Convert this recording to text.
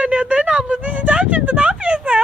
Derin abla düşeceğim şimdi, ne yapıyorsun?